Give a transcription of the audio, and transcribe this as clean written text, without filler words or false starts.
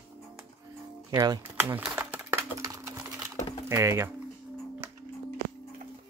Here, Ellie, come on. There you go.